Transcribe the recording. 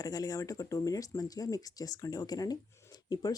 కరగాలి కాబట్టి ఒక 2 మినిట్స్ మంచిగా మిక్స్ చేసుకోండి. ఓకేనండి. ఇప్పుడు.